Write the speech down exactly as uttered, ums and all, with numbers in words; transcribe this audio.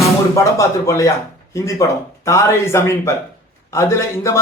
நாம ஒரு படம் பார்த்திருப்போம் இல்லையா, ஹிந்தி படம் தாரே ஜமீன் பர். அதுல இந்த மாதிரி.